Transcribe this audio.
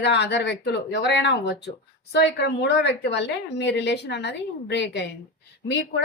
Other వ్యక్తులు ఎవరైనా అవ్వచ్చు. సో ఇక్కడ మూడో వ్యక్తి వల్లే మీ రిలేషన్ అన్నది బ్రేక్ అయింది. మీకు కూడా.